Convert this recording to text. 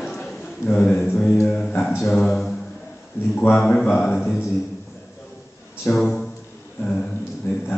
Rồi để tôi tặng cho Linh Quang với vợ là tên gì? Châu. Để tặng.